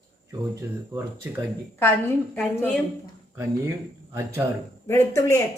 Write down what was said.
ചോദിച്ചത് കുറച്ച് കഞ്ഞി. കഞ്ഞിയും കഞ്ഞിയും കഞ്ഞിയും അച്ചാറും. വെളുത്തുള്ളി.